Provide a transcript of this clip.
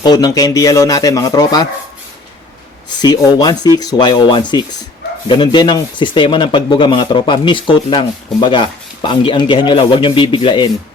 Code ng Candy Yellow natin, mga tropa, CO16, YO16. Ganun din ang sistema ng pagbuga, mga tropa. Miscoat lang. Kumbaga, paanggi-anggihan nyo lang, huwag nyo bibiglain.